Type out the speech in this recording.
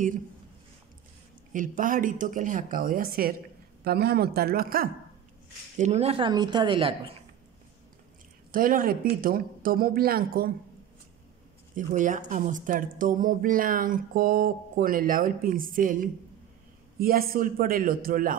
El pajarito que les acabo de hacer, vamos a montarlo acá, en una ramita del árbol. Entonces lo repito, tomo blanco, les voy a mostrar, tomo blanco con el lado del pincel y azul por el otro lado.